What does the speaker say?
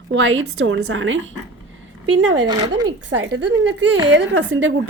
White stones ആണ്. പിന്നെ വരുന്നത് മിക്സ് ആയിട്ട്. ഇത് നിങ്ങൾക്ക് ഏത് ഡ്രസ്സിന്റെ കൂട്ട.